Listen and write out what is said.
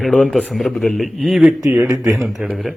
ಹೇಳುವಂತ ಸಂದರ್ಭದಲ್ಲಿ ಈ ವ್ಯಕ್ತಿ ಹೇಳಿದ್ದೇನಂತ ಹೇಳಿದ್ರೆ,